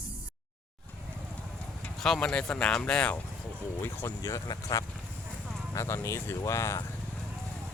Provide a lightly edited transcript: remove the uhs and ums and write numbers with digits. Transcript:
เข้ามาในสนามแล้ว โอ้โห คนเยอะนะครับ นะตอนนี้ถือว่า